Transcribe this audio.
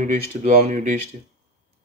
Miluiește, Doamne miluiește.